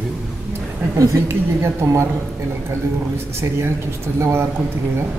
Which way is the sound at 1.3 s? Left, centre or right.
Right.